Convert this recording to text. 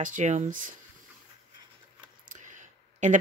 Costumes. In the